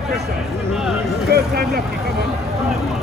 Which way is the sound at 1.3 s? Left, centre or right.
Right.